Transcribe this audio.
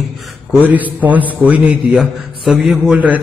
कोई रिस्पॉन्स कोई नहीं दिया। सब ये बोल रहे।